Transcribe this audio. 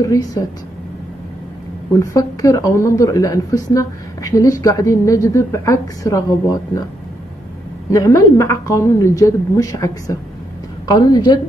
Reset ونفكر أو ننظر إلى أنفسنا، إحنا ليش قاعدين نجذب عكس رغباتنا؟ نعمل مع قانون الجذب مش عكسه. قانون الجذب.